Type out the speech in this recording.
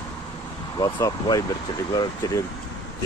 WhatsApp, Viber, Telegram.